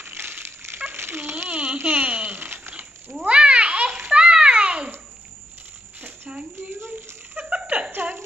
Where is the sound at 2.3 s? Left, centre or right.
Right.